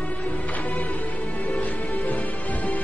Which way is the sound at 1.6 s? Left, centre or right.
Left.